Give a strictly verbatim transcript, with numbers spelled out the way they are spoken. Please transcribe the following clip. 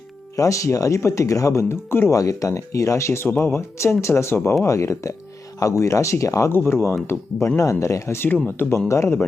ರಾಶಿಯ ಅಧಿಪತಿ ಗ್ರಹ ಬಂದು ಗುರುವಾಗಿರ್ತಾನೆ. ಈ ರಾಶಿಯ ಸ್ವಭಾವ ಚಂಚಲ ಸ್ವಭಾವ ಆಗಿರುತ್ತೆ. ಹಾಗೂ ಈ ರಾಶಿಗೆ ಆಗು ಬರುವಂತು ಬಣ್ಣ ಅಂದರೆ ಹಸಿರು ಮತ್ತು ಬಂಗಾರದ ಬಣ್ಣ.